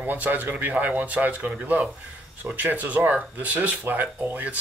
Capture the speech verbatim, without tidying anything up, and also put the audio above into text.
One side's gonna be high, one side's gonna be low. So chances are this is flat, only it's